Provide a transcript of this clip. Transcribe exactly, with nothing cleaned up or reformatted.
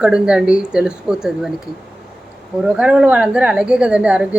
ఎక్కడుందండి, తెలిసిపోతుంది మనకి. పూర్వకాలంలో వాళ్ళందరూ అలాగే కదండి ఆరోగ్యం.